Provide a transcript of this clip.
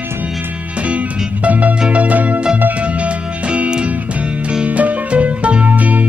(no speech)